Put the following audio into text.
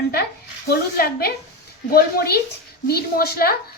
হলুদ লাগবে, গোলমরিচ, মিট মশলা।